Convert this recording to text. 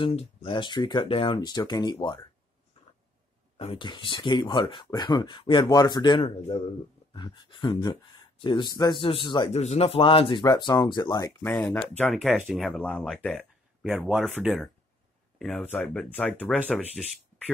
Last tree cut down, you still can't eat water. I mean, you still can't eat water. We had water for dinner. See, there's just like, there's enough lines in these rap songs that, like, man, Johnny Cash didn't have a line like that. We had water for dinner. You know, it's like, but it's like the rest of it's just pure.